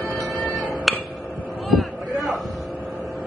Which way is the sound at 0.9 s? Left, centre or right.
Centre.